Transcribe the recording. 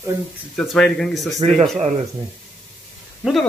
Und der zweite Gang ist das Steak. Ich will das alles nicht. Mutter,